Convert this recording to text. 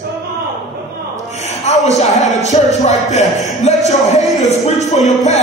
I wish I had a church right there. Let your haters reach for your past.